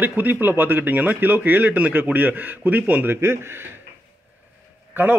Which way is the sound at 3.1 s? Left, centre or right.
Right.